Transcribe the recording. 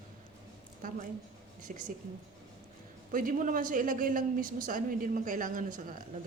Tama yun. Isiksik mo. Pwede mo naman siya ilagay lang mismo sa ano, hindi naman kailangan na sa lagay.